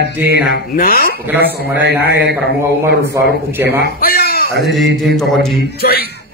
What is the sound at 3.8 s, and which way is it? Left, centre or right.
Speech, left.